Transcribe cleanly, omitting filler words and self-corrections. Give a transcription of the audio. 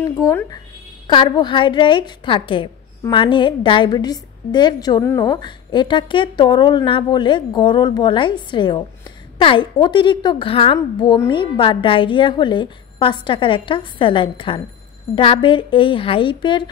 গুণ কার্বোহাইড্রেট থাকে, মানে ডায়াবেটিসদের জন্য এটাকে তরল না বলে গরল বলাই শ্রেয়। তাই অতিরিক্ত ঘাম, বমি বা ডায়রিয়া হলে 5 টাকার একটা স্যালাইন খান। ডাবের এই হাইপের।